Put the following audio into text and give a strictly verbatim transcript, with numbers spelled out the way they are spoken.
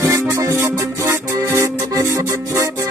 (no speech)